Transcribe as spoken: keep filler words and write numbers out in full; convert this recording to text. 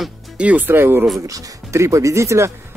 И устраиваю розыгрыш. Три победителя.